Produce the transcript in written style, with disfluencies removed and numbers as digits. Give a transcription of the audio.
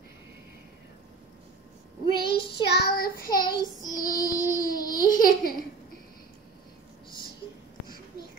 Rachel Pacey.